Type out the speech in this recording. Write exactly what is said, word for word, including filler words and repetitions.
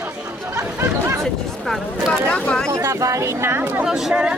Podawali nam, proszę.